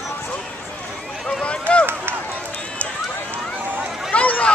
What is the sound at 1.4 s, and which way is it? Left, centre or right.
Run, left.